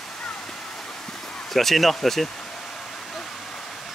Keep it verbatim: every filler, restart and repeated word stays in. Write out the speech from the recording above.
小心哦，小心。